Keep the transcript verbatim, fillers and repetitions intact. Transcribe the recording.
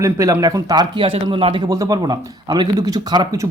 পেলাম না। এখন তার কি আছে তোমরা না দেখে বলতে পারবো না। আমরা কিন্তু কিছু খারাপ কিছু।